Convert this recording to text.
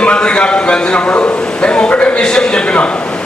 మంత్రి గారితో కలిసినప్పుడు మేము ఒకటే విషయం చెప్పినాం.